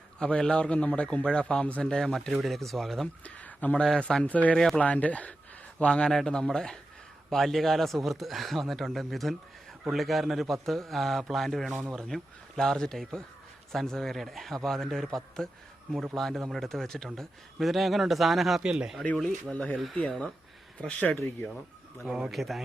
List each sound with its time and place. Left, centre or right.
0.2 s a man's voice: centre
3.2 s speech: left
4.5 s a man's voice: centre
4.8 s a man's voice: left; by 18.6 s centre
18.6 s speech: centre
19.1 s a man's voice: centre
22.0 s speech: centre
22.3 s speech: centre